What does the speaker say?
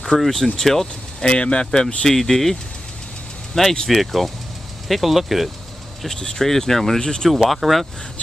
Cruise and tilt, AM, FM, CD. Nice vehicle. Take a look at it. Just as straight as narrow. I'm going to just do a walk around.